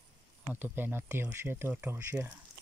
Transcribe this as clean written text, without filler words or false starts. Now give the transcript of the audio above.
Ho tus pem no tig hauv siab tuaj rau hauv siab.